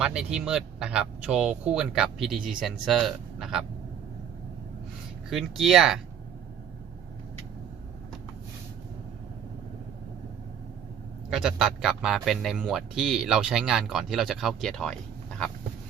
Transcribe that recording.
มัติในที่มืดนะครับ โชว์คู่กันกับ PTC sensor นะครับ คืนเกียร์ ก็จะตัดกลับมาเป็นในหมวดที่เราใช้งานก่อนที่เราจะเข้าเกียร์ถอยนะครับ